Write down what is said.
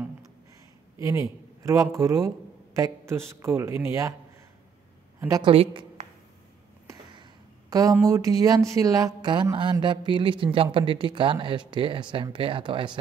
Ini Ruangguru Back to School ini ya. Anda klik. Kemudian silakan Anda pilih jenjang pendidikan SD, SMP atau